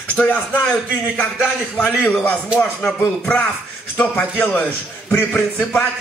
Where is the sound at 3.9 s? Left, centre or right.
Left.